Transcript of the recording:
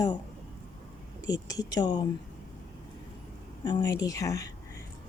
ติดที่จอม เอาไงดีคะ?